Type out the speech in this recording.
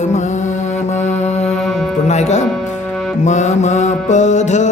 म म. पुन्हा ऐका. म म प ध.